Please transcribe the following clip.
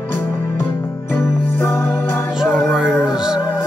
Songwriters.